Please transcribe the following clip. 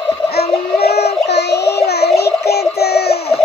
அம்மா கை வலிக்குது.